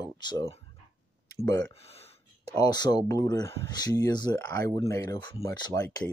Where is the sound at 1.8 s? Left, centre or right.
Left.